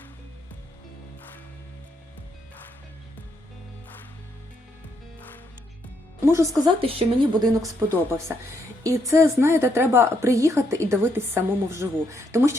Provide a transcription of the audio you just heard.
Можу сказати, що мені будинок сподобався. І це, знаєте, треба приїхати і дивитись самому вживу. Тому що